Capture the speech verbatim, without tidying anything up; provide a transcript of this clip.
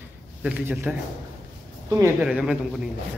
जल्दी चलते हैं, तुम यहीं पे रह जाओ, मैं तुमको नहीं लेके।